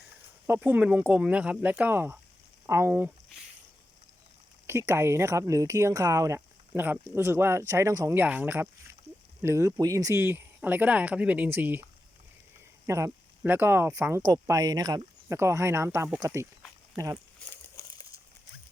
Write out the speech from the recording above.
รอบพุ่มเป็นวงกลมนะครับ และก็เอา ขี้ไก่นะครับ หรือขี้ค้างคาวเนี่ยนะครับ รู้สึกว่าใช้ทั้งสองอย่างนะครับ หรือปุ๋ยอินทรีย์อะไรก็ได้ครับที่เป็นอินทรีย์ นะครับ แล้วก็ฝังกบไปนะครับ แล้วก็ให้น้ำตามปกติ นะครับ